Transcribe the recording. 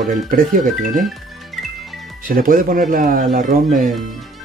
El precio que tiene, se le puede poner la ROM en.